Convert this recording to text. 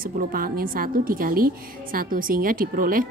10 pangkat min 1 dikali 1, sehingga diperoleh.